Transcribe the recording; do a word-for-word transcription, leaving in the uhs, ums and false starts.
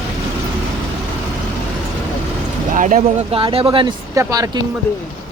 गाड्या बघा, गाड्या बघा नुसत्या पार्किंग मध्ये.